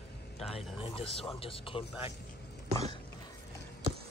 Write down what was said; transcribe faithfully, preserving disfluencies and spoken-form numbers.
Died, and then this one just came back.